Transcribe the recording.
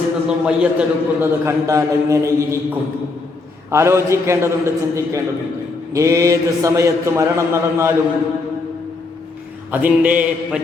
നിന്നും മയ്യത്തെടുക്കുന്നത് കണ്ടാൽ എങ്ങനെ ഇരിക്കും? ആലോചിക്കേണ്ടതുണ്ട്, ചിന്തിക്കേണ്ടതുണ്ട്. ഏത് സമയത്ത് മരണം നടന്നാലും അതിന്റെ